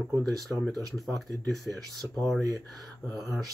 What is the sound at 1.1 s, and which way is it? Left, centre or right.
Speech, right.